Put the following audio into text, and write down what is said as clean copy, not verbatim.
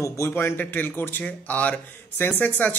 90 পয়েন্টে ট্রেল করছে। আর সেন্সেক্স আছে।